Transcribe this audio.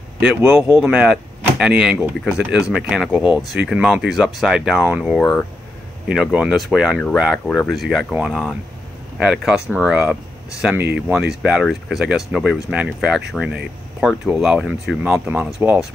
It will hold them at any angle because it is a mechanical hold. So you can mount these upside down or, you know, going this way on your rack or whatever it is you got going on. I had a customer send me one of these batteries because I guess nobody was manufacturing a part to allow him to mount them on his wall. So